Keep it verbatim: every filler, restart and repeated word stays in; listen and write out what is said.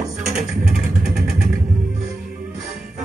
(no speech)